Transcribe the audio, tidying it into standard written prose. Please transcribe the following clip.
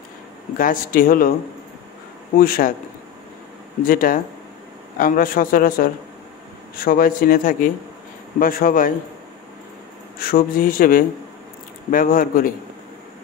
গাছটি হলো পুঁই শাক, যেটা আমরা সচরাচর সবাই চিনে থাকি বা সবাই সবজি হিসেবে ব্যবহার করি।